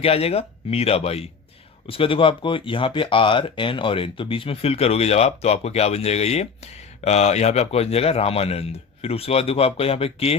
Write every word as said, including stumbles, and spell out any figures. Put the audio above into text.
क्या आ जाएगा? मीराबाई। उसके बाद देखो आपको यहाँ पे आर एन और एन, तो बीच में फिल करोगे जब आप तो आपको क्या बन जाएगा ये, यहाँ पे आपको बन जाएगा रामानंद। फिर उसके बाद देखो आपका यहाँ पे के।